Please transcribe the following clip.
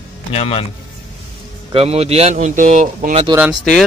Nyaman. Kemudian untuk pengaturan setir.